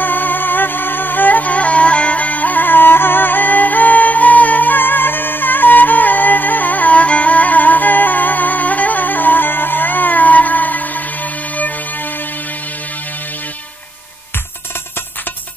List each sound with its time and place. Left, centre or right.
0.0 s music: left